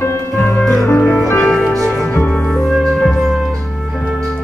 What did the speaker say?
Damn it, I thought I had your stomach.